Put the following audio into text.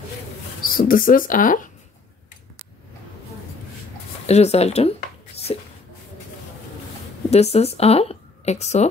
So this is our resultant. This is our x of.